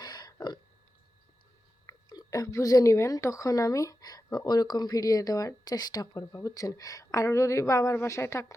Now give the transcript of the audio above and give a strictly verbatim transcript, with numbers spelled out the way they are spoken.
বুঝে নেবেন, তখন আমি ওরকম ভিডিও দেওয়ার চেষ্টা করবো, বুঝছেন? আর যদি বাবার বাসায় থাকতাম।